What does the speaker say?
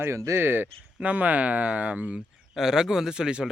மாதிரி வந்து நம்ம ரகு வந்து சொல்கிறாரு.